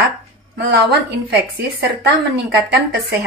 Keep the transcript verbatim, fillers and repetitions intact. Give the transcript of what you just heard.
Melawan infeksi, serta meningkatkan kesehatan.